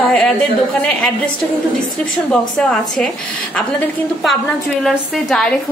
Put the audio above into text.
এদের দোকানের অ্যাড্রেসটা কিন্তু ডিসক্রিপশন বক্সেও আছে। আপনাদের কিন্তু পাবনা জুয়েলার্সে ডাইরেক্ট।